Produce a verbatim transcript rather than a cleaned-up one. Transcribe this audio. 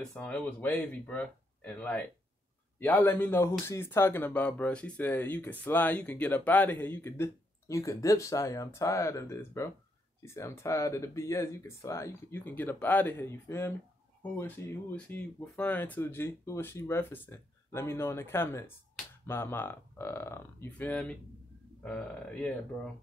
This song, it was wavy, bro. And like, y'all let me know who she's talking about, bro. She said, you can slide, you can get up out of here, you can dip, you can dip shy. I'm tired of this, bro. She said, I'm tired of the B S. You can slide, you can, you can get up out of here. You feel me? Who is she? Who is she referring to, G? Who is she referencing? Let me know in the comments. My, my, um, you feel me? Uh, yeah, bro.